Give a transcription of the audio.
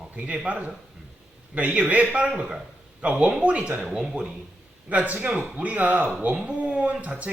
굉장히 빠르죠. 그러니까 이게 왜 빠른 걸까요? 그러니까 원본이 있잖아요. 원본이. 그러니까 지금 우리가 원본 자체.